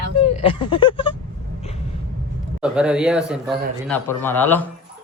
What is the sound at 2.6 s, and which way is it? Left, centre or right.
A man's voice, centre.